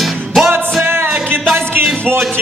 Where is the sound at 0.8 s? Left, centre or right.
Right.